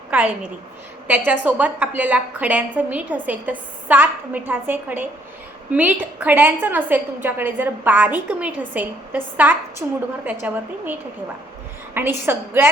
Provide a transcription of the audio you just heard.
काळी मिरी. त्याच्यासोबत आपल्याला खड्यांचं मीठ असेल तर 7 मिठाचे खडे, मीठ खड्यांचं नसेल तुमच्याकडे, जर बारीक मीठ असेल तर 7 चिमूटभर त्याच्यावरती मीठ ठेवा. आणि सगळ्यात